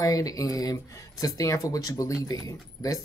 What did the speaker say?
and to stand for what you believe in. That's